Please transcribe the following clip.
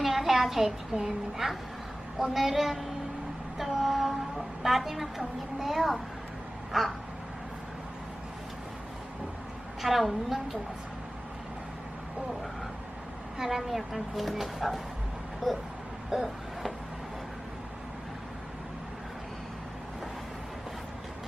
안녕하세요, 제이티비입니다. 오늘은 또 마지막 경기인데요. 아, 바람 없는 쪽에서. 오, 바람이 약간 부네.